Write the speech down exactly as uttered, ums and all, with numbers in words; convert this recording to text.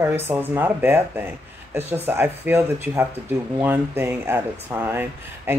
So it's not a bad thing. It's just that I feel that you have to do one thing at a time and